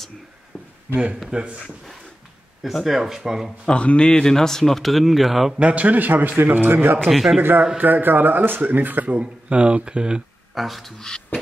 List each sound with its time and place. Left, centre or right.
1.3 s speech: right
2.8 s speech: centre
3.6 s a man's voice: left
4.2 s speech: centre
5.6 s speech: right
7.1 s speech: centre
7.7 s speech: right
9.2 s speech: right
10.5 s speech: centre
11.0 s speech: centre